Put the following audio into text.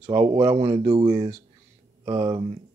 So what I want to do is